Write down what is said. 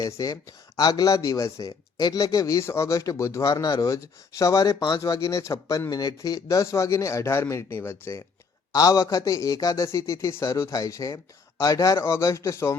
રહેશે આગલા દિવસે, એટલે કે 20 ઓગસ્ટ બુધવારના રોજ સવારે 5:56થી 10:18ની વચ્ચે. આ વખતે એકાદશી તિથિ શરૂ થાય છે 18 ઓગસ્ટ.